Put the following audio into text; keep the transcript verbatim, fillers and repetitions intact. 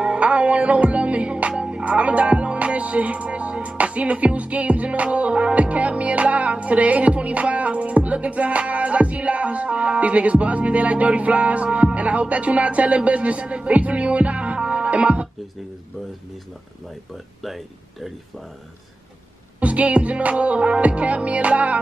I don't wanna know who love me. I'ma die alone in this shit. I seen a few schemes in the hood that kept me alive to the age of twenty-five. Look into her eyes, I see lies. These niggas buzz me, they like dirty flies. And I hope that you not telling business between you and I. In my These niggas buzz me like, like but like dirty flies. Schemes in the hood that kept me alive.